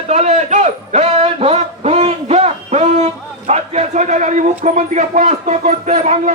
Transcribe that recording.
দলে যোগ। রাজ্যের স্বৈরাচারী মুখ্যমন্ত্রীকে পরাস্ত করতে বাংলা।